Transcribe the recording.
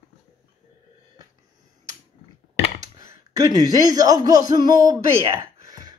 Good news is I've got some more beer.